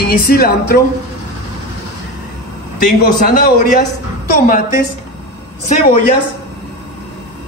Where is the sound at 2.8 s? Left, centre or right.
Left.